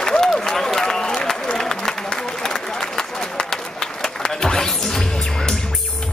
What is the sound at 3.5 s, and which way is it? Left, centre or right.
Music, centre.